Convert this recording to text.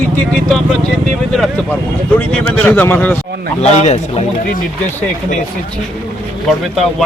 কিন্তু আমরা চেন দিয়ে বেঁধে রাখতে পারবো না, দড়ি দিয়ে বেঁধে রাখতে পারবো না। আমরা মুখ্যমন্ত্রীর নির্দেশে এখানে এসেছি। গড়বেতা।